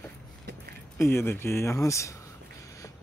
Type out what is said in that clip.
ये देखिए यहाँ से।